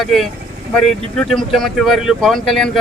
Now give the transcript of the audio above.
అలాగే మరి డిప్యూటీ ముఖ్యమంత్రి వర్యులు పవన్ కళ్యాణ్.